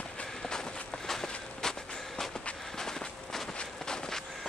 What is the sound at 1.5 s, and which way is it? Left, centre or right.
Walk, centre.